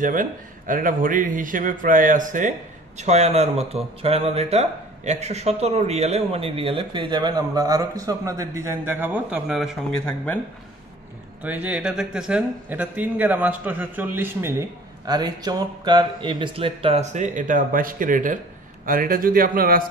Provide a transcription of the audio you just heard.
যাবেন। আর এটা ভরির হিসেবে প্রায় আছে 6 আনার মতো। 6 আনার এটা 117 রিয়ালে, ওমানি রিয়ালে পেয়ে যাবেন। আমরা আরো কিছু আপনাদের ডিজাইন দেখাবো, তো আপনারা সঙ্গে থাকবেন। তো এই যে এটা দেখতেছেন, এটা 3 গ্রাম 840 মিলি। আর এই চমৎকার এই ব্রেসলেটটা আছে, এটা 22 ক্যারেটের। আর এটা যদি আপনার